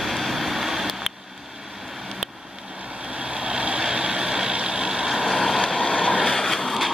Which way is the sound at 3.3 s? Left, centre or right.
Right.